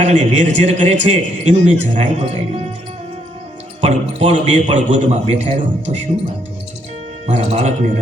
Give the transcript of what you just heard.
કારણે વેરઝેર કરે છે, એનું મેં જરાય બગાડ્યું નથી. પણ પળ બે પળ ગોદમાં બેઠાડ્યો તો શું વાંધો હતો? મારા બાળકને.